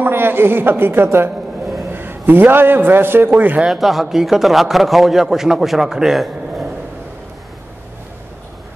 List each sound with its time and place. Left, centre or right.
0.0 s a woman's voice: right
3.6 s a man's voice: centre